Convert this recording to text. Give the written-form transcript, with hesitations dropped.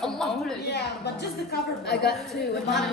الله. Yeah, but just the cover. I got two.